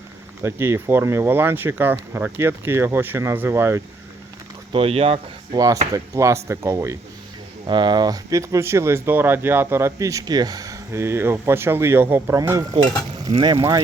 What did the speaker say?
В такій формі воланчика, ракетки його ще називають. Хто як, пластиковий. Підключились до радіатора пічки, почали його промивку. Немає.